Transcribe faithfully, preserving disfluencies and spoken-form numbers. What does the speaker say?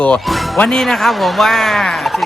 วันนี้นะครับผมว่า